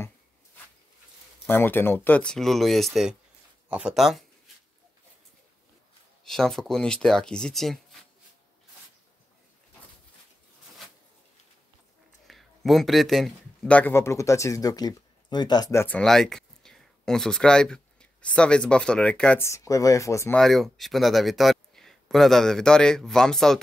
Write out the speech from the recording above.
Mai multe noutăți, Lulu este a făta. Și am făcut niște achiziții. Bun, prieteni, dacă v-a plăcut acest videoclip, nu uitați să dați un like, un subscribe, să aveți baftă recați. Cu voi a fost Mario și până data viitoare, v-am salutat!